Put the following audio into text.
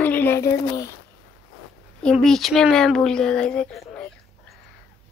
मेरी लेटर्स नहीं आई, ये बीच में मैं भूल गया गाइस।